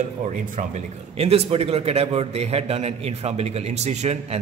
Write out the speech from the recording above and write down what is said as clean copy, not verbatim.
Or infraumbilical. In this particular cadaver, they had done an infraumbilical incision and